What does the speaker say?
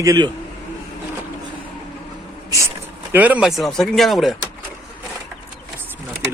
Geliyor. Şşt, döverim bak sana. Sakın gelme buraya. Bismillah.